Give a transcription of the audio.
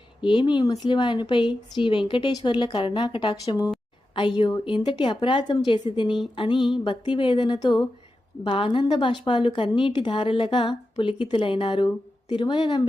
ఏమి ముసలివానిపై శ్రీ వెంకటేశ్వర్ల కరుణాకటాక్షము! అయ్యో, ఎంతటి అపరాధం చేసి తిని అని భక్తి వేదనతో ఆనంద బాష్పాలు కన్నీటి ధారలుగా పులకితులైనారు. తిరుమల నంబి.